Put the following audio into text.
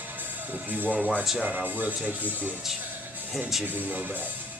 If you won't watch out, I will take your bitch. And you do know that.